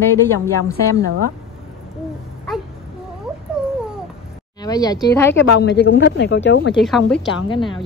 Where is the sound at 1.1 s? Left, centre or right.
Right.